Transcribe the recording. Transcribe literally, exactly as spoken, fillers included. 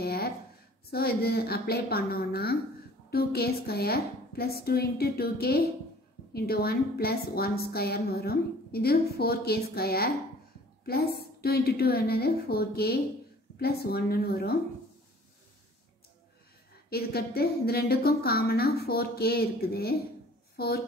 So இது apply பண்ணோன்னா two k square plus two into two k into one plus one ஸ்கொயர்னு வரும். இது four k square plus two into two என்னது four K plus ஒன்றுன்னு வரும். இதுக்கடுத்து இது ரெண்டுக்கும் காமனாக ஃபோர் கே இருக்குது. ஃபோர்.